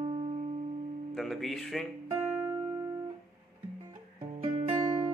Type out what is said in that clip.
then the B string.